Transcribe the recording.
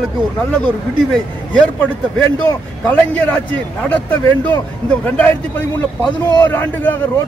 ஒரு நல்லதொரு விடிவை ஏற்படுத்த வேண்டும். கலைஞர் ஆட்சி நடத்த வேண்டும். இந்த 2013 11 ஆண்டுகளாக ரோட்.